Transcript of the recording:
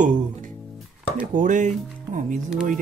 で、これ、水を入れ